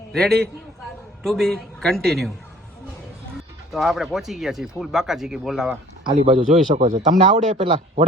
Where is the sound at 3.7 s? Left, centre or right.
Centre.